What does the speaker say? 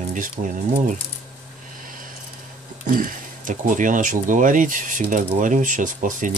Дисплейный модуль. Так вот, я начал говорить, всегда говорю, сейчас в последнее.